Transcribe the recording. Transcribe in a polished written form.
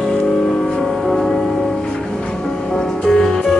(no speech)